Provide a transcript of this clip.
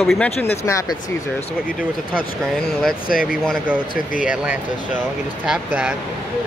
So we mentioned this map at Caesars. So what you do is a touchscreen. Let's say we want to go to the Atlantis show. You just tap that.